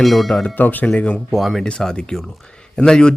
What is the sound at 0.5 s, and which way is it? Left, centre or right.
Speech, left.